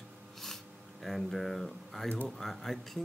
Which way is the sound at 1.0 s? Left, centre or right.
Centre.